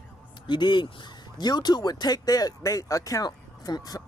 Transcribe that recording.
You dig? YouTube would take their account from.